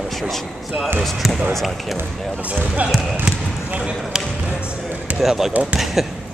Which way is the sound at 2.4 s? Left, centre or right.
Right.